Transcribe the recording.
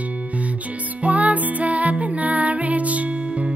Just one step and I reach.